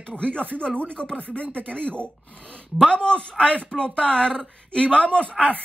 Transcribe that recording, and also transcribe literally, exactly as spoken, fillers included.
Trujillo ha sido el único presidente que dijo: vamos a explotar y vamos a